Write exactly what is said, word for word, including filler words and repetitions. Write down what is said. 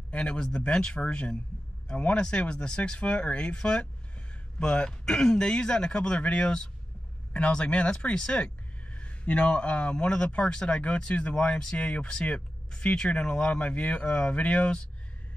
And it was the bench version. I wanna say it was the six foot or eight foot, but they used that in a couple of their videos, and I was like, man, that's pretty sick. You know, um, one of the parks that I go to is the Y M C A. You'll see it featured in a lot of my view, uh, videos.